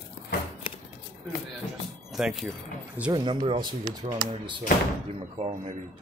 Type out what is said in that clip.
Thank you. Is there a number also you could throw on there just so I can give them a call and maybe?